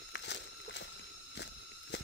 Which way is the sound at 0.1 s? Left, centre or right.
Left.